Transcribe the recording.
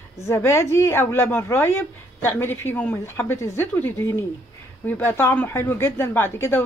زبادي أو لبن رايب، تعملي فيهم حبه الزيت وتدهنيه، ويبقى طعمه حلو جدا بعد كده.